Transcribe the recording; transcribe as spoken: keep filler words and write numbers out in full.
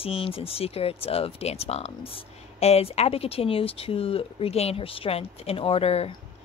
Scenes and secrets of Dance Moms. As Abby continues to regain her strength in order